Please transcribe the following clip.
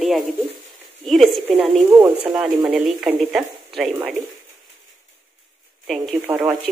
ರೆಡಿಯಾಗಿದೆ. ಈ ರೆಸಿಪಿನ ನೀವು ಒಂದ್ಸಲ ನಿಮ್ಮ ಮನೆಯಲ್ಲಿ ಖಂಡಿತ ಟ್ರೈ ಮಾಡಿ. Thank you for watching.